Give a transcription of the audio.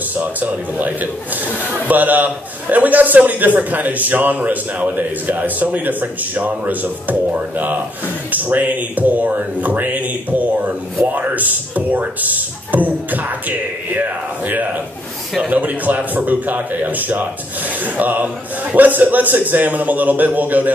Sucks. I don't even like it. But, and we got so many different kind of genres nowadays, guys. So many different genres of porn. Tranny porn, granny porn, water sports, bukkake. Yeah. No, nobody clapped for bukkake. I'm shocked. Let's examine them a little bit. We'll go down.